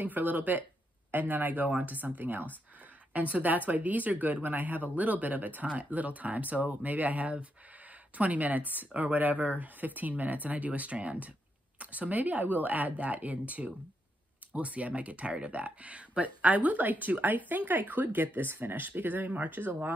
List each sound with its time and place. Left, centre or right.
0.0 s speech: right